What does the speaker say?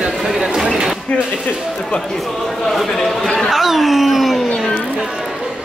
Au!